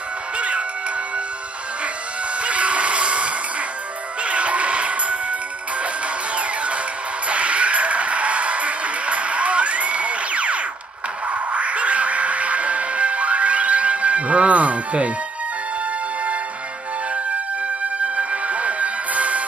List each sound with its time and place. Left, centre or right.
0.4 s music: right
2.4 s music: right
17.8 s music: right